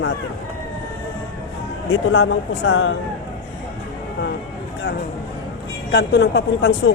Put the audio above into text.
Natin. Dito lamang po sa kanto ng papuntang.